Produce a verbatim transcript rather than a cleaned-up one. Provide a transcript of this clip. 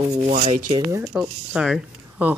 Y Chan here. Oh, sorry. Oh.